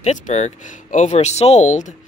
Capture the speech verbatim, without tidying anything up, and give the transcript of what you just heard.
Pittsburgh oversold.